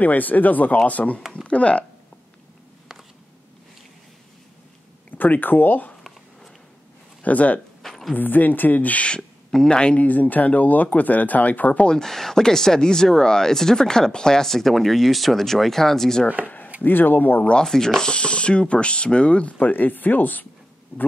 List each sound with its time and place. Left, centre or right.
0.0 s speech: left
5.1 s speech: left
7.2 s speech: left
7.8 s a sound: centre
8.1 s speech: left
9.5 s speech: centre
9.9 s speech: left
12.0 s speech: centre
16.4 s chopping: left
16.8 s speech: left
17.6 s speech: centre; by 19.5 s left
19.6 s speech: left